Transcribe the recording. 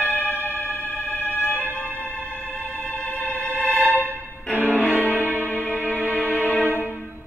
(no speech)